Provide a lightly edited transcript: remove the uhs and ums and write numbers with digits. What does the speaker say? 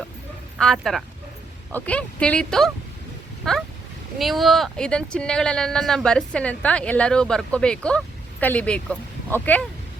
ಆ ಥರ. ಓಕೆ, ತಿಳಿತು? ಹಾಂ, ನೀವು ಇದನ್ನು ಚಿಹ್ನೆಗಳನ್ನ ನಾನು ಬರೆಸ್ತೇನೆ ಅಂತ ಎಲ್ಲರೂ ಬರ್ಕೋಬೇಕು, ಕಲಿಬೇಕು. ಓಕೆ.